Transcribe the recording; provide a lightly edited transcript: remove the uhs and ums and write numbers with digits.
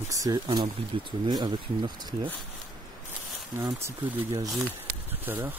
C'est un abri bétonné avec une meurtrière. On a un petit peu dégagé tout à l'heure.